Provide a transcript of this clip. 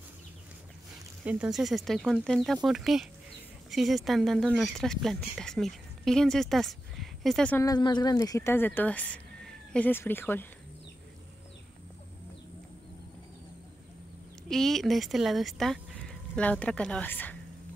Entonces estoy contenta porque sí se están dando nuestras plantitas. Miren, fíjense estas. Estas son las más grandecitas de todas. Ese es frijol. Y de este lado está la otra calabaza.